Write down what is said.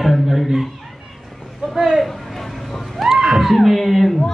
Kali ini Kosimin.